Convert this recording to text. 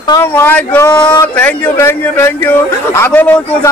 Oh my God, thank you, thank you, thank you. আগলৈকো।